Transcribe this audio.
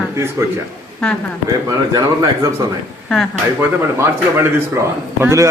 తీసుకొచ్చా. రేపు మన జనవరిలో ఎగ్జామ్స్ ఉన్నాయి, అయిపోతే మళ్ళీ మార్చిలో మళ్ళీ తీసుకురావాలి. పంతులు.